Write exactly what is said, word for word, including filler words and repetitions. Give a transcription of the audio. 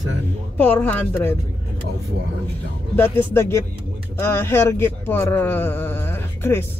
Four hundred. Oh, four hundred dollars. That is the gift, uh, hair gift for uh, Chris.